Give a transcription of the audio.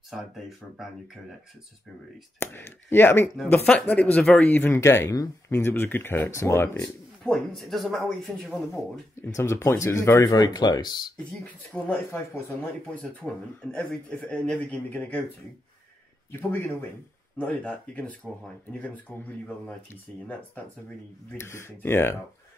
Sad day for a brand new codex that's just been released. Yeah, I mean, the fact that it was a very even game means it was a good codex, in my opinion. Points, it doesn't matter what you finish with on the board. In terms of points, it was very, very close. If you can score 95 points or 90 points in a tournament, and in every game you're going to go to, you're probably going to win. Not only that, you're going to score high, and you're going to score really well in ITC, and that's a really, really good thing to think about.